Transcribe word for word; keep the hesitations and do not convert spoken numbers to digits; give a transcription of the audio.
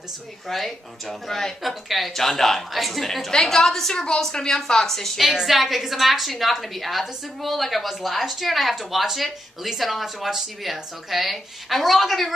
This week, right? Oh, John Dye. Right. Okay. John Dye. That's his name. John Dye. Thank God the Super Bowl is going to be on Fox this year. Exactly, because I'm actually not going to be at the Super Bowl like I was last year, and I have to watch it. At least I don't have to watch C B S, okay? And we're all going to be